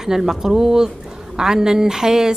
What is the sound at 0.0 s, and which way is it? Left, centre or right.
Speech, centre.